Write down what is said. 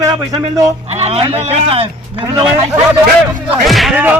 પેલા પૈસા મેલ દો. સાહેબ. મેલ દો. મેલ દો.